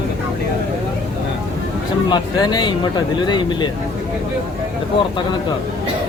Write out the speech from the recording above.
പക്ഷെ മറ്റേ നെയിം കേട്ടോ, ഇതിലൊരു നെയിമില്ലേ, ഇത് പുറത്തൊക്കെ നിൽക്കാം.